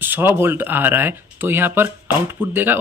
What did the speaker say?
100 volt आ रहा है तो यहाँ पर आउटपुट देगा।